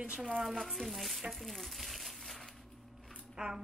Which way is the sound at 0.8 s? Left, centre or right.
Centre.